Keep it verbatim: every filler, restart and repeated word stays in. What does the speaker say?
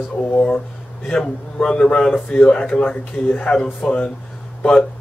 Or him running around the field acting like a kid, having fun. But